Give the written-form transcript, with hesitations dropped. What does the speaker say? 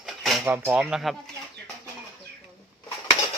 เตรียมความพร้อมนะครับ